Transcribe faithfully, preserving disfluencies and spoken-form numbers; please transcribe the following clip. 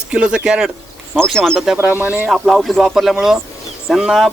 किलोचं कॅरेट मावशी म्हणतात त्याप्रमाणे आपलं औषध वापरल्यामुळं त्यांना.